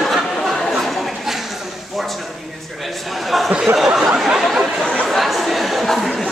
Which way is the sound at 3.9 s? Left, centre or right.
Centre.